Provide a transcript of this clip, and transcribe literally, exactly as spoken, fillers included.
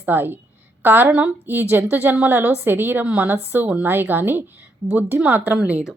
కారణం, ఈ జంతు జన్మలలో శరీరం, మనస్సు ఉన్నాయి గాని బుద్ధి మాత్రం లేదు.